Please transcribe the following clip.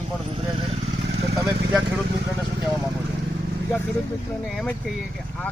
પણ સુધરે છે. તો તમે બીજા ખેડૂત મિત્રને શું કહેવા માંગો છો? બીજા ખેડૂત મિત્રોને એમ જ કહીએ કે આ.